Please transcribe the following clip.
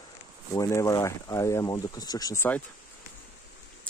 Whenever I am on the construction site.